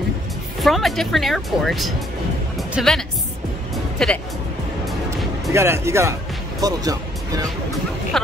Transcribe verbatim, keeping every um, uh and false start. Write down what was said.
From a different airport to Venice today. You gotta, you gotta puddle jump, you know? Puddle.